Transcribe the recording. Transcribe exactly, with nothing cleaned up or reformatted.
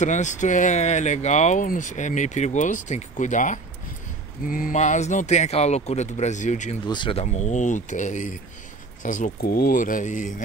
Trânsito é legal, é meio perigoso, tem que cuidar, mas não tem aquela loucura do Brasil de indústria da multa e essas loucuras e, né?